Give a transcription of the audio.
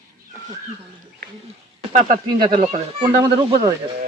পাতা তিন জাতের লক্ষণ আছে, কোনটার মধ্যে রোগ বোঝা যাচ্ছে?